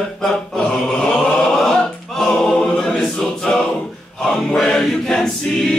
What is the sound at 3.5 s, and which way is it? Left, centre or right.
Music, centre.